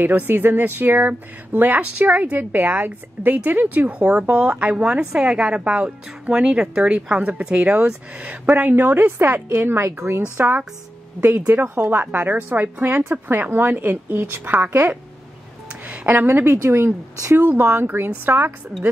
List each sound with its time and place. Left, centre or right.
0.0 s speech: right
9.8 s speech: right
15.9 s speech: right
17.4 s speech: right